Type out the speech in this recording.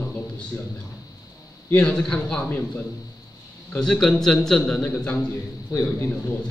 常都不是很好，因为它是看画面分，可是跟真正的那个章节会有一定的落差。